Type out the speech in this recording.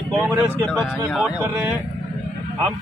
कांग्रेस के पक्ष में वोट कर रहे हैं। हम।